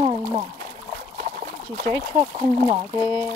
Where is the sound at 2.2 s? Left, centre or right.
Right.